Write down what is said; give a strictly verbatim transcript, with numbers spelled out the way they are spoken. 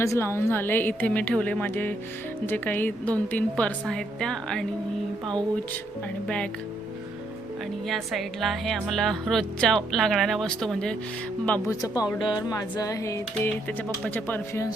लावून झाले. इथे मी ठेवले माझे जे काही दोन तीन पर्स आहेत त्या आणि पाऊच आणि बॅग. आणि या साईडला आहे आम्हाला रोजच्या लागणाऱ्या वस्तू, म्हणजे बाबूचं पावडर, माझं आहे ते, त्याच्या पप्पाचे परफ्यूम्स.